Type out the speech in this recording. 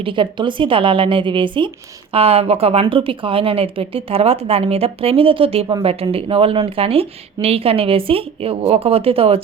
ఇక్కడ తులసి దళాలు అనేది వేసి ఒక 1 రూపీ కాయిన్ అనేది పెట్టి తర్వాత దాని మీద ప్రమిదతో దీపం పెట్టండి. నువ్వుల నూనె కానీ నెయ్యి కానీ వేసి ఒక ఒత్తితో.